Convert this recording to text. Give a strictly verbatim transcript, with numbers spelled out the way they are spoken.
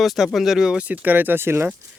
व्यवस्थापन जर व्यवस्थित करायचं असेल ना.